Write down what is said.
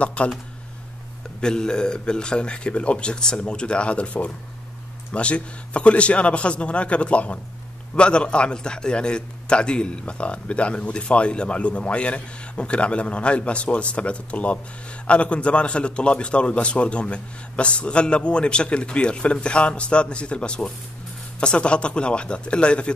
بتتنقل خلينا نحكي بال objects الموجودة على هذا ال form، ماشي؟ فكل شيء أنا بخزنه هناك بيطلع هون. بقدر اعمل يعني تعديل، مثلا بدي اعمل modify لمعلومه معينة ممكن اعملها من هون. هاي ال passwords تبعت الطلاب. أنا كنت زمان اخلي الطلاب يختاروا ال password هم، بس غلبوني بشكل كبير في الامتحان، أستاذ نسيت ال password، فصرت احطها كلها وحدات الا إذا في.